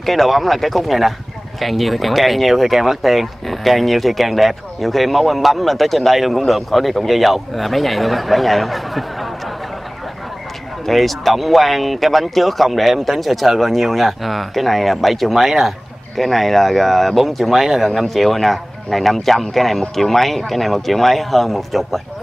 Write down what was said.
Cái đồ bấm là cái khúc này nè. Càng nhiều thì càng mất tiền. Càng nhiều thì càng mất tiền, càng nhiều thì càng đẹp. Nhiều khi mốt em bấm lên tới trên đây luôn cũng được, khỏi đi cộng dây dầu. Là mấy ngày luôn á. 7 ngày luôn. Thì tổng quan cái bánh trước không để em tính sơ sơ coi nhiêu nha. Cái này là 7 triệu mấy nè, cái này là 4 triệu mấy, là gần 5 triệu rồi nè. Này 500, cái này 1 triệu mấy, cái này 1 triệu mấy, hơn một chục rồi.